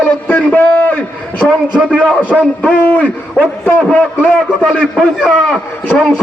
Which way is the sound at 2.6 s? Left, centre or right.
Centre.